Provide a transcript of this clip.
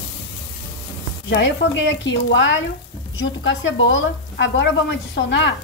Já refoguei aqui o alho junto com a cebola. Agora vamos adicionar